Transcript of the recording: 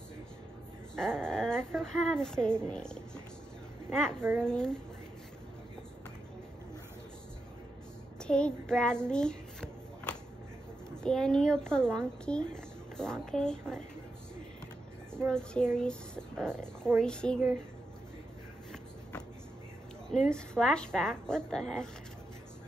I forgot how to say his name. Matt Verling. Tate Bradley. Daniel Polanco, what? World Series, Corey Seager. News flashback, what the heck?